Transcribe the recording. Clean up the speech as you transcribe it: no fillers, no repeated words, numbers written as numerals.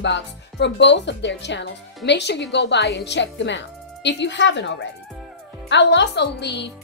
Box for both of their channels. Make sure you go by and check them out if you haven't already. I will also leave